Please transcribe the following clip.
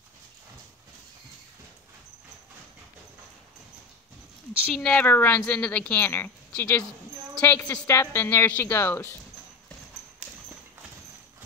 She never runs into the canter. She just takes a step and there she goes.